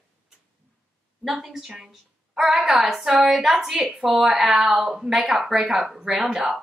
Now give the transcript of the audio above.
Nothing's changed. Alright guys, so that's it for our makeup breakup roundup.